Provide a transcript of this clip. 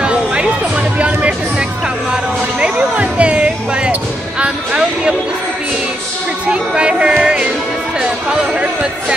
I used to want to be on America's Next Top Model, and maybe one day, but I would be able just to be critiqued by her and just to follow her footsteps.